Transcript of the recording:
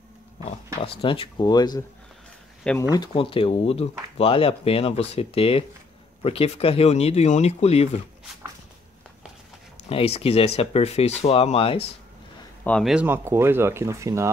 Ó, bastante coisa. É muito conteúdo, vale a pena você ter, porque fica reunido em um único livro. Aí, se quiser se aperfeiçoar mais, ó, a mesma coisa, ó, aqui no final.